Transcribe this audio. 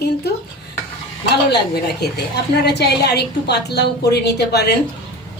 কিন্তু ভালো লাগবে না খেতে। আপনারা চাইলে আর একটু পাতলাও করে নিতে পারেন।